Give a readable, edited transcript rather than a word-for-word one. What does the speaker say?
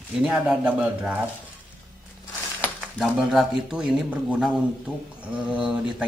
Ini ada double drat. Double drat itu ini berguna untuk di